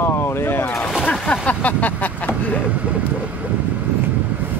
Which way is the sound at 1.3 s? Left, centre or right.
Left.